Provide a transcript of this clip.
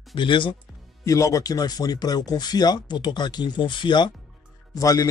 Beleza? E logo aqui no iPhone para eu confiar, vou tocar aqui em confiar. Vale